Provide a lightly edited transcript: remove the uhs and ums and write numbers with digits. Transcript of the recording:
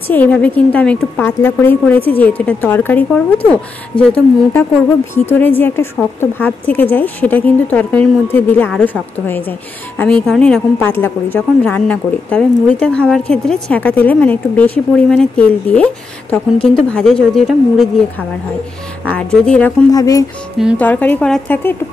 এইভাবে কিন্তু আমি একটু পাতলা করেই করেছি, যেহেতু এটা তরকারি করব তো, যেহেতু মোটা করব ভিতরে যে একটা শক্ত ভাব থেকে যায় সেটা কিন্তু তরকারির মধ্যে দিলে আরও শক্ত হয়ে যায়। আমি এই কারণে এরকম পাতলা করি যখন রান্না করি। তবে মুড়িতে খাওয়ার ক্ষেত্রে ছ্যাঁকা তেলে, মানে একটু বেশি পরিমাণে তেল দিয়ে তখন কিন্তু ভাজে, যদি ওটা মুড়ি দিয়ে খাবার হয়। আর যদি এরকমভাবে তরকারি করার থাকে একটু।